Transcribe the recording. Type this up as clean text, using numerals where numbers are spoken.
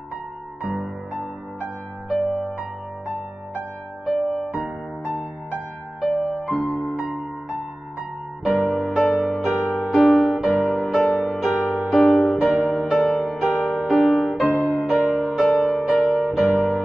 (no speech)